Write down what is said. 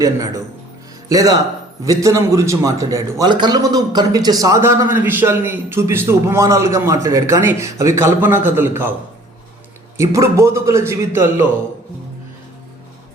అన్నాడు, లేదా విత్తనం గురించి మాట్లాడాడు. వాళ్ళ కళ్ళ ముందు కనిపించే సాధారణమైన విషయాల్ని చూపిస్తూ ఉపమానాలుగా మాట్లాడాడు. కానీ అవి కల్పనా కథలు కావు. ఇప్పుడు బోధకుల జీవితాల్లో.